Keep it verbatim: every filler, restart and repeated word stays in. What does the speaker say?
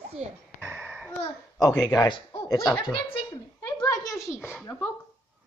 Yeah. Uh, Okay, guys, it's up oh, wait, I to. forgot to say something. Hey, Black Yoshi. Your poke.